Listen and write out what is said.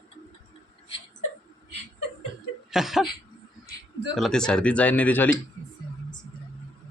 त्याला ते सर्दीच जाईल नाही त्याच्यावाली.